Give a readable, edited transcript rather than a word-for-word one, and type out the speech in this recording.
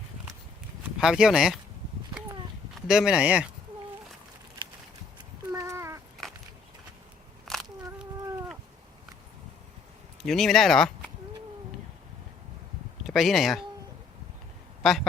พาไปเที่ยวไหน เดินไปไหนอ่ะ อยู่นี่ไม่ได้เหรอ จะไปที่ไหนอ่ะ ไป